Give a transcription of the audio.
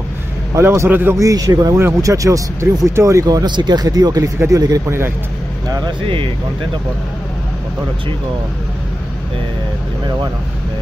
Hablamos un ratito con Guille, con algunos de los muchachos, triunfo histórico, no sé qué adjetivo calificativo le querés poner a esto. La verdad sí, contento por todos los chicos. Primero, bueno,